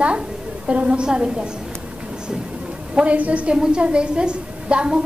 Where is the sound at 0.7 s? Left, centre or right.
Right.